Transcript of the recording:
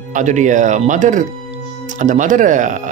அதோடைய மதர், அந்த மதரை.